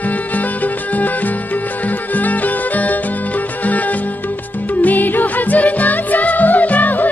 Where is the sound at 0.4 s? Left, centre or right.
Left.